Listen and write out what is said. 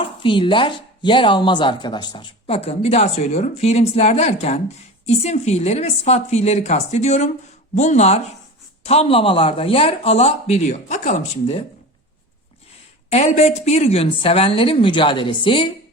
Fiiller yer almaz arkadaşlar. Bakın bir daha söylüyorum. Fiilimsiler derken isim fiilleri ve sıfat fiilleri kastediyorum. Bunlar tamlamalarda yer alabiliyor. Bakalım şimdi. Elbet bir gün sevenlerin mücadelesi.